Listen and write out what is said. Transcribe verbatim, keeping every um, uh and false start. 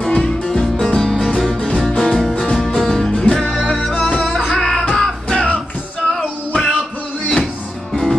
Never have I felt so well policed.